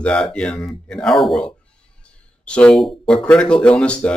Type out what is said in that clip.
That in our world. So what critical illness